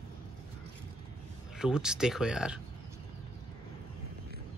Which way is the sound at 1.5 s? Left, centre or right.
Centre.